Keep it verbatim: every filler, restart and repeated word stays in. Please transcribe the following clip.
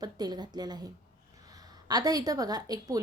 तेल घातलेलं आहे. आता इथं बघा एक पोळी.